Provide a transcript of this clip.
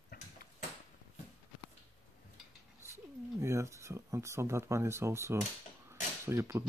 Yes, so that one is also, so you put